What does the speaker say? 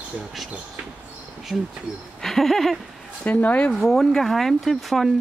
Werkstatt steht hier. Der neue Wohngeheimtipp von